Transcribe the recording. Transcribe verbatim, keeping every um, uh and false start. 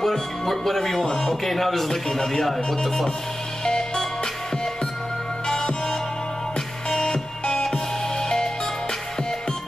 What, whatever you want. Okay, now there's licking of the eye. What the fuck?